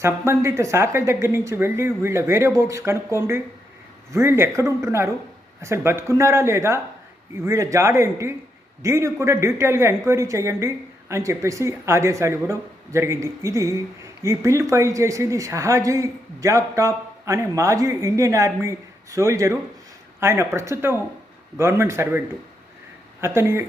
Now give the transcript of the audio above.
సంబంధిత శాఖల దగ్గర నుంచి వెళ్ళి వీళ్ళ వేరే బోట్స్ కనుక్కోండి, వీళ్ళు ఎక్కడుంటున్నారు, అసలు బతుకున్నారా లేదా, వీళ్ళ జాడేంటి, దీనికి కూడా డీటెయిల్గా ఎంక్వైరీ చేయండి అని చెప్పేసి ఆదేశాలు ఇవ్వడం జరిగింది. ఈ పిల్ ఫైల్ చేసింది షహాజీ జాగ్టాప్ అనే మాజీ Indian army soldier. ఆయన ప్రస్తుతం గవర్నమెంట్ సర్వెంటు. అతని